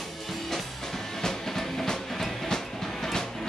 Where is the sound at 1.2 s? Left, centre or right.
Centre.